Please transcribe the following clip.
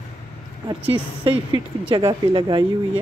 हर चीज़ सही फिट जगह पे लगाई हुई है।